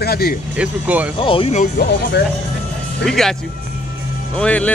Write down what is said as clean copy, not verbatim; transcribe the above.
I did. It's recording. Oh, you know, oh, my bad. We got you. Go ahead and let.